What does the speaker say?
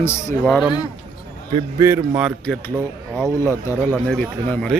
ఈ వారం పెబ్బేర్ మార్కెట్లో ఆవుల ధరలు అనేది ఇట్లున్నాయి మరి.